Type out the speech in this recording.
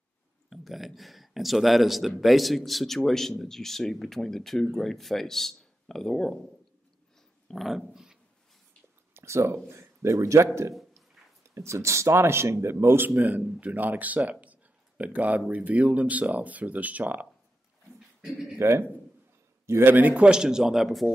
Okay? And so that is the basic situation that you see between the two great faiths of the world. All right? So they reject it. It's astonishing that most men do not accept that God revealed himself through this child. Okay? Do you have any questions on that before